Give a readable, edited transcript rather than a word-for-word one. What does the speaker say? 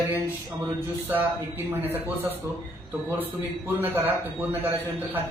अमृत ज्यूसचा एक 3 महिन्याचा कोर्स असतो. तो कोर्स तुम्ही पूर्ण करा. तो पूर्ण करायच्या नंतर खात्री.